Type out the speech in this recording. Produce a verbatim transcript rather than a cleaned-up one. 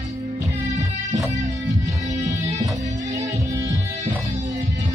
(no speech)